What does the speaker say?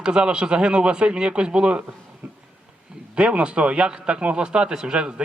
Сказала, що загинув Василь, мені якось було дивно з того, як так могло статися. Вже.